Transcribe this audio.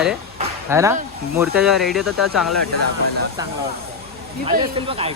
अरे है ना, मूर्त्या जेव्हा रेडी होतात तेव्हा चांगलं वाटतं दाखवायला. चांगलं वाटतं. आले असतील बघ.